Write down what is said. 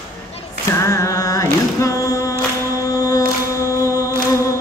さあ行こう。